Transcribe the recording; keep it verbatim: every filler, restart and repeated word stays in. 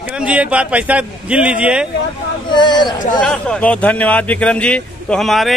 विक्रम जी एक बार पैसा गिन लीजिए। बहुत धन्यवाद विक्रम जी। तो हमारे।